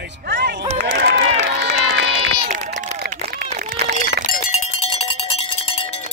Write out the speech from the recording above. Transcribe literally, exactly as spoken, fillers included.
Nice.